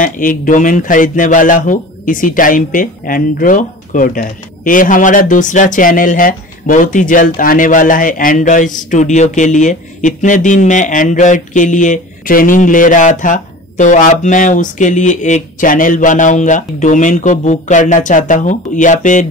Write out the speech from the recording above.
एक डोमेन खरीदने वाला हूँ इसी टाइम पे, एंड्रो कोडर। ये हमारा दूसरा चैनल है, बहुत ही जल्द आने वाला है एंड्रॉयड स्टूडियो के लिए। इतने दिन मैं एंड्रॉयड के लिए ट्रेनिंग ले रहा था, तो अब मैं उसके लिए एक चैनल बनाऊंगा। डोमेन को बुक करना चाहता हूँ। यहाँ पे।